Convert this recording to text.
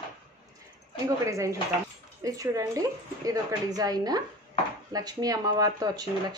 ఇంకొక డిజైన్ చూద్దాం. ఇది చూడండి, ఇది ఒక డిజైన్ లక్ష్మీ అమ్మవారితో వచ్చింది.